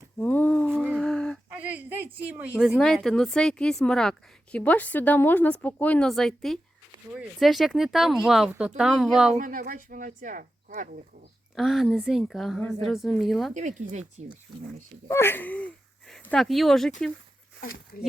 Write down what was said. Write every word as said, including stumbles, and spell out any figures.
О, А же зайці мої сидять. ви знаєте, ну це якийсь мрак. Хіба ж сюди можна спокійно зайти? Чуєш? Це ж як не там вал, то там вал. У мене, бач, вона ця карликова. А, низенька, ага, Низенька. зрозуміла. Диви, які зайці ось у мене сидять. Так, йожиків.